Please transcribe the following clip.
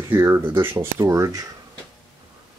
Here, additional storage.